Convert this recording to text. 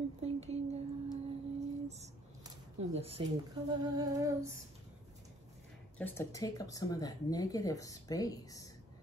I'm thinking, guys, of the same colors, just to take up some of that negative space.